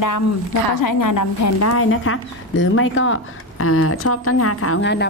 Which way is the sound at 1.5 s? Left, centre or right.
Left.